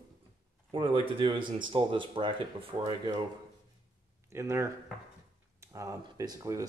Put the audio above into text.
What I like to do is install this bracket before I go in there. Basically, this